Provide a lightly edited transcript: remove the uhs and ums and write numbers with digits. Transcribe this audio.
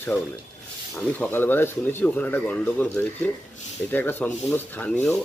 আমি সকালবেলায় শুনেছি ওখানে একটা গন্ডগোল হয়েছে। এটা একটা সম্পূর্ণ স্থানীয়।